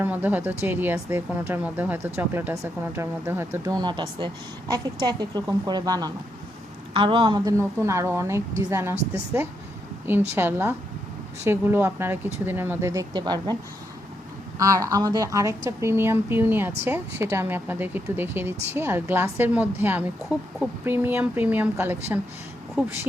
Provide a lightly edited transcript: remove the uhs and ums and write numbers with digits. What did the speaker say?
মধ্যে হয়তো চেরি আছে, কোনোটার মধ্যে হয়তো চকলেট আছে, কোনোটার মধ্যে হয়তো ডোনাট আছে, এক একটা এক এক রকম করে বানানো। আরও আমাদের নতুন আরও অনেক ডিজাইন আসতেছে ইনশাল্লাহ, সেগুলো আপনারা কিছুদিনের মধ্যে দেখতে পারবেন। আর আমাদের আরেকটা প্রিমিয়াম পিউনি আছে, সেটা আমি আপনাদেরকে একটু দেখিয়ে দিচ্ছি। আর গ্লাসের মধ্যে আমি খুব খুব premium premium collection খুব।